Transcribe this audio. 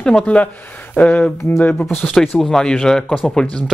O tyle po prostu stoicy uznali, że kosmopolityzm to